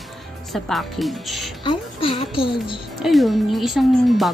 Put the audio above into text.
Sa package. Anong package? Ayun, yung isang bag.